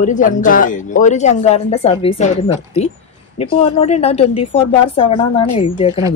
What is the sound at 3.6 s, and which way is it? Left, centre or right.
Speech, centre.